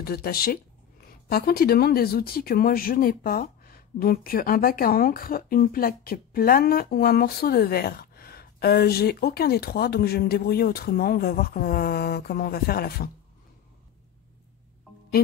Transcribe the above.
De tacher. Par contre, il demande des outils que moi je n'ai pas. Donc un bac à encre, une plaque plane ou un morceau de verre. J'ai aucun des trois, donc je vais me débrouiller autrement. On va voir comment on va faire à la fin. Et